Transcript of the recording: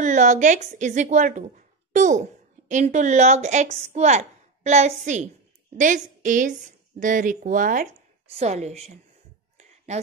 Log x is equal to 2 into log x square plus c. This is the required solution. Now.